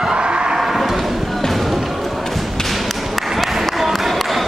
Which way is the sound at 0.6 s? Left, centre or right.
Centre.